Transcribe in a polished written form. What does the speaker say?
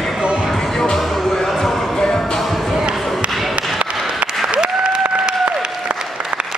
Going in your underwear. I told her.